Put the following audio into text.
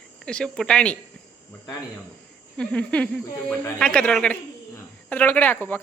ಖುಷಿ ಪುಟಾಣಿ. ಬಟಾಣಿ ಅವನು. ಖುಷಿ ಬಟಾಣಿ. ಹಾಕದ್ರೊಳಗಡೆ, ಅದ್ರೊಳಗಡೆ ಹಾಕು ಬಾಕ್ಸ್.